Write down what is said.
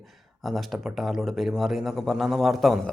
ആ നഷ്ടപ്പെട്ട ആളോട് പെരുമാറി എന്നൊക്കെ പറഞ്ഞാണ് വാർത്ത വന്നത്.